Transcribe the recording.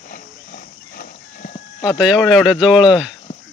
आता एवढ्या एवढ्या जवळ.